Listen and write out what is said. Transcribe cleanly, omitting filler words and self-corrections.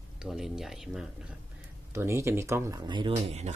ตัวเลนส์ใหญ่มากนะครับ ตัวนี้จะมีกล้องหลังให้ด้วยนะ